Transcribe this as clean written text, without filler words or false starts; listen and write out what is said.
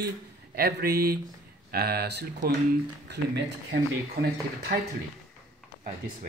Every silicone clean mat can be connected tightly by this way.